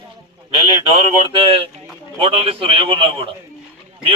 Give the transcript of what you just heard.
వెళ్ళి డోర్ కొడితే ఫోటోలు తీస్తారు ఏ ఊర్లో కూడా. మీ.